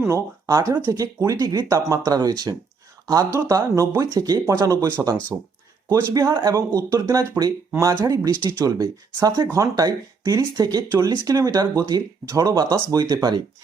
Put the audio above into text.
18 থেকে 20 ডিগ্রি তাপমাত্রা রয়েছে। আর্দ্রতা 90 থেকে 95%। কোচবিহার এবং উত্তর দিনাজপুরে মাঝারি বৃষ্টি চলবে, সাথে ঘন্টায় 30 থেকে 40 কিলোমিটার গতির ঝড়ো বাতাস বইতে পারে।